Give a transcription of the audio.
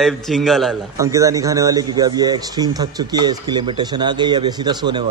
झींगा लाला। अंकिता नहीं खाने वाली क्योंकि अब ये एक्सट्रीम थक चुकी है, इसकी लिमिटेशन आ गई है, अब ये सीधा सोने वाली।